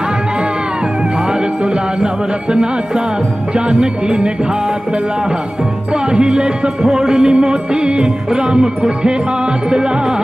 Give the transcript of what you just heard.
हार तुला नवरत्नाचा जानकीने घातला, पाहिलेच फोडणी मोती राम कुठे आतला.